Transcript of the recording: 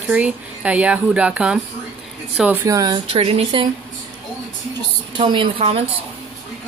3@yahoo.com. So if you want to trade anything, just tell me in the comments.